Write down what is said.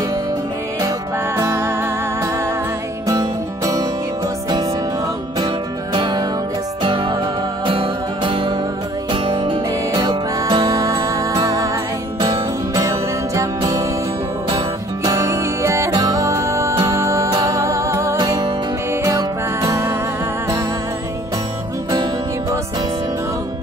Meu pai, tudo que você ensinou o tempo não destrói. Meu pai, o meu grande amigo e herói. Meu pai, tudo que você ensinou.